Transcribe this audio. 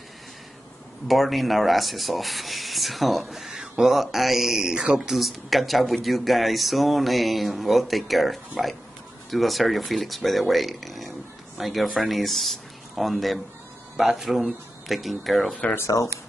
Burning our asses off. So, well, I hope to catch up with you guys soon, and well, take care. Bye. This was Sergio Felix, by the way. And my girlfriend is on the bathroom taking care of herself.